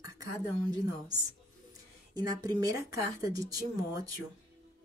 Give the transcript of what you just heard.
a cada um de nós. E na primeira carta de Timóteo,